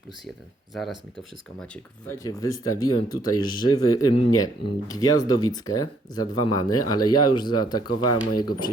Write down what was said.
+1. Zaraz mi to wszystko Maciek. Słuchajcie, wystawiłem tutaj żywy, nie, gwiazdowickę za 2 many, ale ja już zaatakowałem mojego przyjaciela.